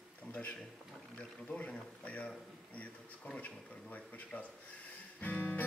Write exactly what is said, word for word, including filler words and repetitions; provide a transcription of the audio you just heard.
Там далі, ну, йде продовження, а я її так скорочено передаваю хоч раз.